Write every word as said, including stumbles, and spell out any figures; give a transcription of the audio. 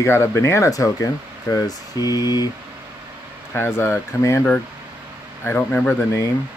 We got a banana token because he has a commander. I don't remember the name.